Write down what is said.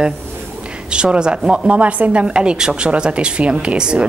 sorozat, ma már szerintem elég sok sorozat és film készül.